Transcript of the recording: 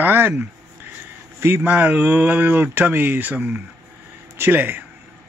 And feed my lovely little tummy some chile.